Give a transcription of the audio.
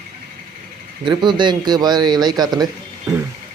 Grip ಎಂಕ್ ಬಾರಿ like ಆತಂಡ್.